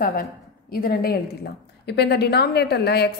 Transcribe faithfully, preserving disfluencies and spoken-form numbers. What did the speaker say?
Seven இது ரெண்டையும் எழுதிடலாம். இப்போ இந்த டினாமினேட்டரில் எக்ஸ்.